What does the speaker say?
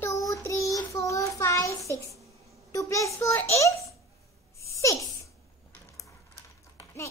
2, 3, 4, 5, 6. 2 plus 4 is 6.